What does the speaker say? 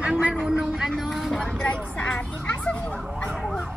Ang marunong ano, mag-drive sa atin. Asan yung ano?